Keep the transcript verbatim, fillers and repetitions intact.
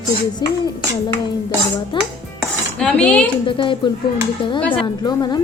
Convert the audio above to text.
చేసేసి చల్లగా అయిన తర్వాత చింతకాయ పులుపు ఉంది కదా, దాంట్లో మనం.